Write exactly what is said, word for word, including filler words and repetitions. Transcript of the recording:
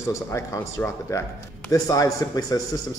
Those icons throughout the deck. This side simply says System.